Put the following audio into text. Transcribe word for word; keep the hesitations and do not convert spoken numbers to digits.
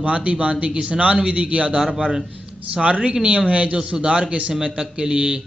भांति भांति की स्नान विधि के आधार पर शारीरिक नियम है जो सुधार के समय तक के लिए।